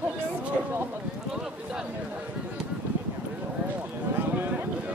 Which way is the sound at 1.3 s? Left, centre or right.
Centre.